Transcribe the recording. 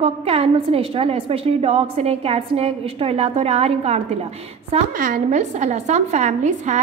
ഒക്കെ ആനിമൽസിനെ ഇഷ്ടമല്ലേ? എസ്പെഷ്യലി ഡോഗ്സിനെ കാറ്റ്സിനെ ഇഷ്ടമില്ലാത്തവരാരും കാണത്തില്ല. സം ആനിമൽസ് അല്ല, some families have.